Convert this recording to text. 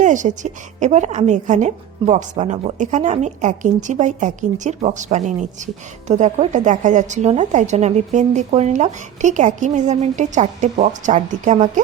এসেছি। এবার আমি এখানে বক্স বানাবো। এখানে আমি 1 ইঞ্চি বাই 1 ইঞ্চির বক্স বানিয়ে নিচ্ছি। তো দেখো, এটা দেখা যাচ্ছিল না, তাই জন্য আমি পেন দিয়ে করে নিলাম। ঠিক একই মেজারমেন্টে চারটে বক্স চারদিকে আমাকে।